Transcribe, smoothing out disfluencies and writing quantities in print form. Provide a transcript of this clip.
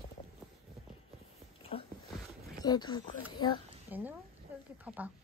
얘 누구예요? 얘는 여기 봐봐.